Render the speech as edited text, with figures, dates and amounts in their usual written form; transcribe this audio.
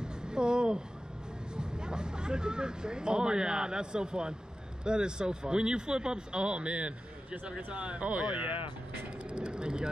Oh. Such a good train. Oh my God, that's so fun. That is so fun. When you flip up, oh man. You guys have a good time. Oh, yeah. Thank you guys.